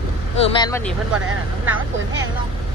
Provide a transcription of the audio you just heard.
เออแม่นวันนี้เพิ่นบ่ได้อันนั้นเนาะน้ำมันท่วมแห้งเนาะ